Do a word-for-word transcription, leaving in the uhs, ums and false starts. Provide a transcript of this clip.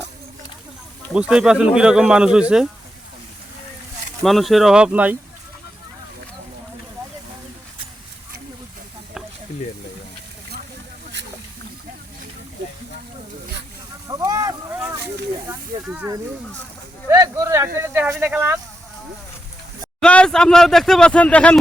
বুঝতেই পারছেন কিরকম মানুষ হয়েছে, মানুষের অভাব নাই। গাইস, আপনারা দেখতে পাচ্ছেন, দেখেন।